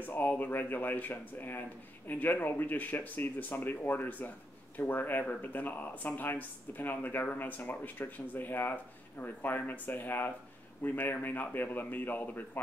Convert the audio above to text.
All the regulations, and in general, we just ship seeds if somebody orders them to wherever. But then sometimes, depending on the governments and what restrictions they have and requirements they have, we may or may not be able to meet all the requirements.